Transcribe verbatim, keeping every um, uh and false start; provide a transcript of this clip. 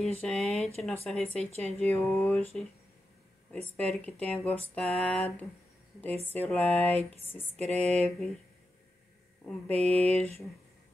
E, gente, nossa receitinha de hoje. Eu espero que tenha gostado. Dê seu like, se inscreve. Um beijo.